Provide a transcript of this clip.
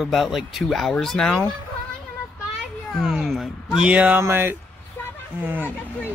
About like 2 hours now. Yeah, my.